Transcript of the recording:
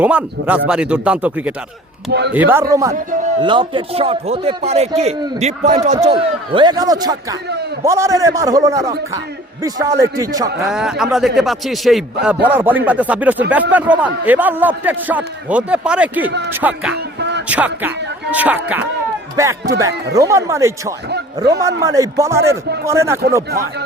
Roman রাজবাড়ী দুর্দান্ত cricketer. এবার Roman lofted shot হতে পারে কি? ডিপ পয়েন্ট অঞ্চল, হয়ে গেল ছক্কা। বলারের এবার হলো না রক্ষা, বিশাল একটি ছক্কা। আমরা দেখতে পাচ্ছি সেই বলার বোলিং পাতে সাব্বির হোসেন, ব্যাটসম্যান রোমান। এবার লফটেড শট হতে পারে কি? ছক্কা, ছক্কা, ছক্কা, back to back. Roman মানেই ছয়, রোমান মানেই বলারের করে না কোনো ভয়।